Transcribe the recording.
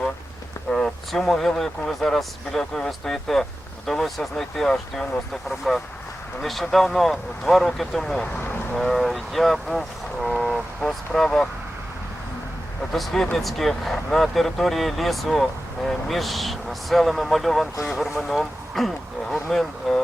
Цю могилу, яку ви зараз, біля якої ви стоїте, вдалося знайти аж в 90-х роках. Нещодавно, 2 роки тому, я був по справах дослідницьких на території лісу між селами Мальованкою і Гурмином. Гурмин.